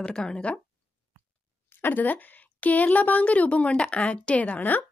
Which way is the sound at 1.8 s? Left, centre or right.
Left.